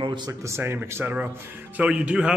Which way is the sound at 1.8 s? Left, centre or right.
Right.